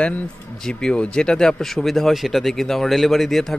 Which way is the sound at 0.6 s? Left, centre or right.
Centre.